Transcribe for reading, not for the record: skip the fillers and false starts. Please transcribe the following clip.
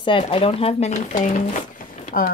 Said I don't have many things.